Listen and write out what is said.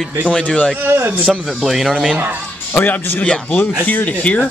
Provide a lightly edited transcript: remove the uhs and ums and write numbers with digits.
You only do like some of it blue, you know what I mean? Oh yeah, I'm just gonna go blue here to here.